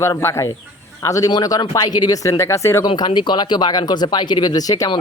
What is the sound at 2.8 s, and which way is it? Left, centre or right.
Speech, left.